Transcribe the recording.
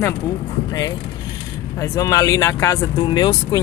Pernambuco, né? Nós vamos ali na casa dos meus cunhados.